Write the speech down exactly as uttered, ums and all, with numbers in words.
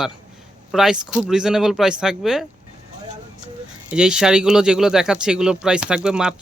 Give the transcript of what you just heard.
Price খুব reasonable price থাকবে। এই যে এই শাড়িগুলো যেগুলো দেখাচ্ছে, এগুলোর প্রাইস থাকবে মাত্র।